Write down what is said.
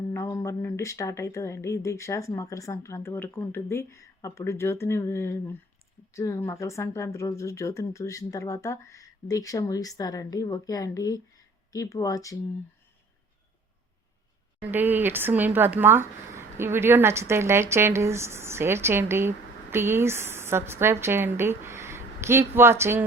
November నుండి start అవుతుందండి ఈ దీక్ష. మకర సంక్రాంతి వరకు ఉంటుంది. అప్పుడు జ్యోతిని మకర సంక్రాంతి రోజు జ్యోతిని చూసిన తర్వాత దీక్ష ముగిస్తారండి. ఓకే అండి, కీప్ వాచింగ్. అండి, it's me Padma. ఈ వీడియో నచ్చితే లైక్ చేయండి, షేర్ చేయండి, ప్లీజ్ సబ్స్క్రైబ్ చేయండి. Keep watching.